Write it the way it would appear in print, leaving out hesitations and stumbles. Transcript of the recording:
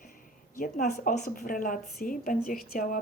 Jedna z osób w relacji będzie chciała